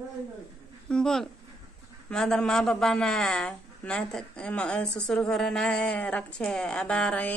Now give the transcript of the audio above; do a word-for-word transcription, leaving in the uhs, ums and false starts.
बोल। মাদার মা বাবা না না শ্বশুর ঘরে না রাখছে আবার।